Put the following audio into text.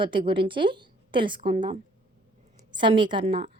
గురించి తెలుసుకుందాం. సమీకరణ.